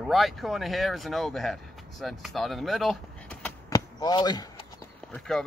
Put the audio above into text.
The right corner here is an overhead. So start in the middle, volley, recover.